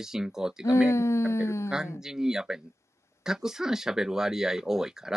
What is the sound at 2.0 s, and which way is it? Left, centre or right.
Speech, centre.